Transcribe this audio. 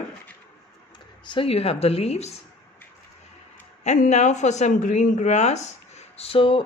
So you have the leaves. And now for some green grass. So